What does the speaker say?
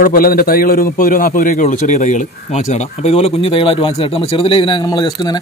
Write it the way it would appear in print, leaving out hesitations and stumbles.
കുഴപ്പമില്ല. ഇതിന്റെ തൈകൾ ഒരു 30 രൂപ 40 രൂപയൊക്കെ ഉള്ളൂ ചെറിയ തൈകൾ വാങ്ങിച്ച് നടാം. അപ്പോൾ ഇതുപോലെ കുഞ്ഞു തൈകളായിട്ട് വാങ്ങിച്ച് നട്ട് നമ്മൾ ചെറുതിലേ ഇതിനെ നമ്മൾ ജസ്റ്റ് ഇങ്ങനെ.